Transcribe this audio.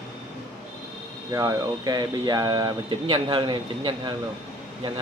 Rồi ok, bây giờ mình chỉnh nhanh hơn nè, chỉnh nhanh hơn luôn. Nhanh.